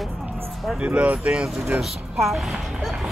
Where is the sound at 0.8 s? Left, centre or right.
Right.